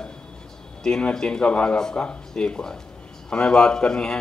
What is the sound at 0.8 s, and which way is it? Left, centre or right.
Speech, centre.